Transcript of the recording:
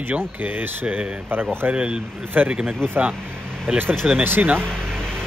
Que es para coger el ferry que me cruza el estrecho de Messina.